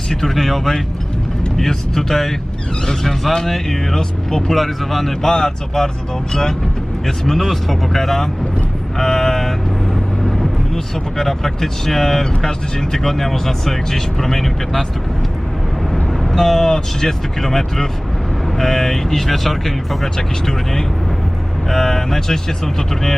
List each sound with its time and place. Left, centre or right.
0.1 s speech: centre
4.5 s a man's voice: centre
5.3 s speech: centre
7.3 s speech: centre
9.0 s vehicle: centre
10.2 s vehicle: centre
11.2 s speech: centre
16.3 s speech: centre
20.1 s speech: left